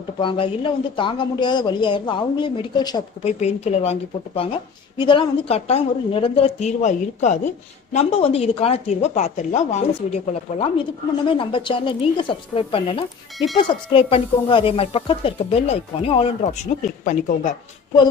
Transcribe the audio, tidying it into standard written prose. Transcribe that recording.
போட்டுப்பாங்க. இல்லை வந்து தாங்க முடியாத வலியாக இருந்தால் அவங்களே மெடிக்கல் ஷாப்புக்கு போய் பெயின் கில்லர் வாங்கி போட்டுப்பாங்க. இதெல்லாம் வந்து கட்டாயம் ஒரு நிரந்தர தீர்வாக இருக்காது. நம்ம வந்து இதுக்கான தீர்வை பார்த்துடலாம். வாங்க வீடியோக்குள்ளே போகலாம். இதுக்கு முன்னமே நம்ம சேனலை நீங்கள் சப்ஸ்கிரைப் பண்ணலைன்னா இப்போ சப்ஸ்கிரைப் பண்ணிக்கோங்க. அதே மாதிரி பக்கத்தில் இருக்க பெல் ஐக்கானையும் ஆல் ஆப்ஷனும் கிளிக் பண்ணிக்கோங்க.